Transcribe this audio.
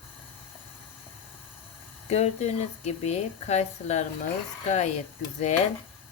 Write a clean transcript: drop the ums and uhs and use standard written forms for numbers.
Gördüğünüz gibi kayısılarımız gayet güzel.